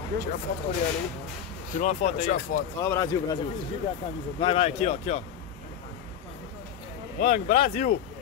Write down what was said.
Tira a foto coreana, hein? Tira uma foto aí. Tira a foto. Ó, Brasil, Brasil. Vai, vai, aqui, ó, aqui, ó. Wang, Brasil.